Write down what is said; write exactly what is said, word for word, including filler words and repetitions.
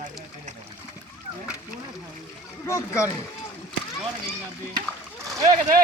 রোগ গাড়ি।